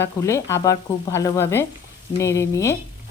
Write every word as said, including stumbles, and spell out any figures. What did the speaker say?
খুলে আবার খুব ভালোভাবে নেড়ে নিয়ে।